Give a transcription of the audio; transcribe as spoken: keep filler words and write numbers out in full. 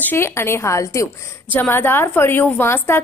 છે અને હાલ તેઓ જમાદાર ફળિયું વાંસદા.